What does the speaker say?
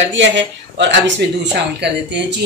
कर दिया है और अब इसमें दूध शामिल कर देते हैं। चीनी।